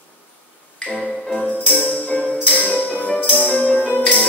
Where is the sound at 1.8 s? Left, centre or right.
Left.